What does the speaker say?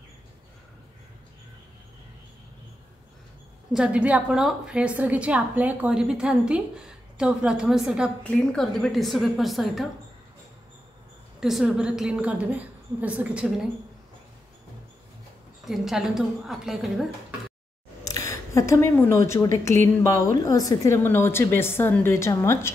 ଯଦି ବି ଆପଣ ଫେସ୍ରେ କିଛି ଆପ୍ଲାଏ କରିବି ଥାନ୍ତି, ତ ପ୍ରଥମେ ସେଇଟା କ୍ଲିନ୍ କରିଦେବେ ଟିସୁ ପେପର୍ ସହିତ। ଟିସୁ ପେପର୍ରେ କ୍ଲିନ୍ କରିଦେବେ, ଫେସ୍ କିଛି ବି ନାହିଁ। ଦେନ୍ ଚାଲନ୍ତୁ ଆପ୍ଲାଏ କରିବା। ପ୍ରଥମେ ମୁଁ ନେଉଛି ଗୋଟେ କ୍ଲିନ୍ ବାଉଲ୍ ଓ ସେଥିରେ ମୁଁ ନେଉଛି ବେସନ 2 ଚାମଚ।